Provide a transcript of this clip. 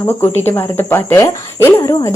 கூட்டிட்டு வரதை பார்த்து எல்லாரும்.